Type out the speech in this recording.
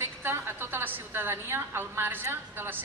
Afecta a tota la ciutadania al marge de la